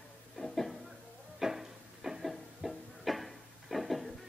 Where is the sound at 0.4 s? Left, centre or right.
Centre.